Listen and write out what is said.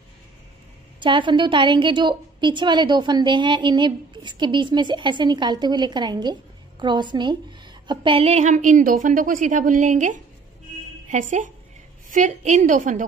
4 फंदे उतारेंगे, जो पीछे वाले 2 फंदे हैं इन्हें इसके बीच में से ऐसे निकालते हुए लेकर आएंगे क्रॉस में। अब पहले हम इन 2 फंदों को सीधा बुन लेंगे ऐसे, फिर इन 2 फंदों।